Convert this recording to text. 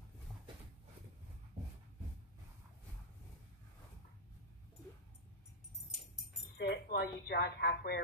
Sit while you jog halfway.